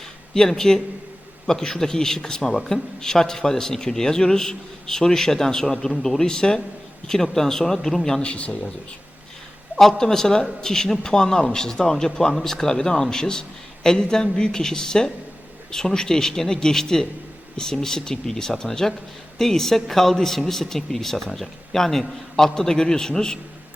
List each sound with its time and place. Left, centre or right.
0.3 s speech: centre
8.2 s speech: left
9.7 s speech: centre